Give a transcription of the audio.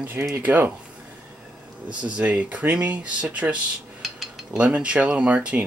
And here you go. This is a creamy citrus limoncello martini.